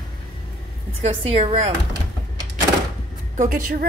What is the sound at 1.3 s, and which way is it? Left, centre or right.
Speech, right.